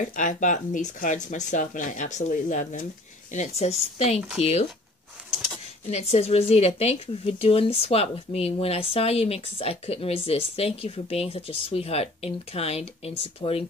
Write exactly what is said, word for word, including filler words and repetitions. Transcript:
I've bought these cards myself and I absolutely love them. And it says, thank you. And it says, Rosita, thank you for doing the swap with me. When I saw your mixes, I couldn't resist. Thank you for being such a sweetheart and kind and supporting.